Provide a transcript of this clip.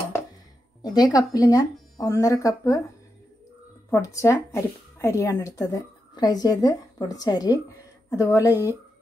ഇതേ കപ്പിൽ ഞാൻ 1.5 കപ്പ് പൊടിച്ച അരിയാണ് എടുത്തത്, ഫ്രൈ ചെയ്ത് പൊടിച്ച അരി. അതുപോലെ ഈ